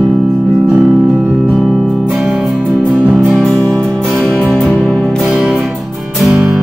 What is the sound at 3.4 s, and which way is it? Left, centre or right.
Music, centre.